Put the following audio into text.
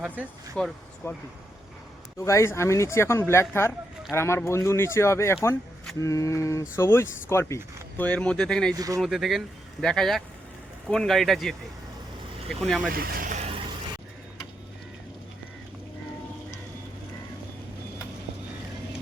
Versus Scorpio. তো guys, আমি নিচ্ছি এখন ব্ল্যাক থার, আর আমার বন্ধু নিচে হবে এখন সবুজ স্করপিও। তো এর মধ্যে থেকে, এই দুটোর মধ্যে থেকে দেখা যাক কোন গাড়িটা জেতে। এখনই আমরা দেখছি।